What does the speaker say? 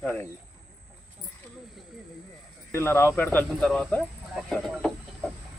అదే ఇలా రావుపేట కలిపిన తర్వాత ఒకసారి.